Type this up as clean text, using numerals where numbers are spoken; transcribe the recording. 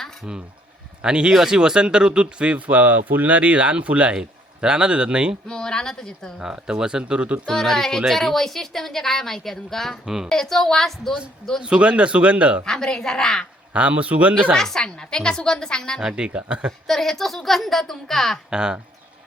आणि ही अशी वसंत ऋतूत फुलणारी रान फुलं आहेत. रानात येतात नाही? मग रानातच येतं. हा, तर वसंत ऋतूत तर फुलणारी फुलं आहेत ह्याच्यावर ही. वैशिष्ट्य म्हणजे काय माहिती आहे तुमका? ह्याचो वास दोन दोन सुगंध, सुगंध. थांब रे जरा. हा, मग सुगंध सांग. मी वास सांगणार, त्यांका सुगंध सांगणार नाही. हा, ठीक आहे. तर ह्याचो सुगंध तुमका. हा.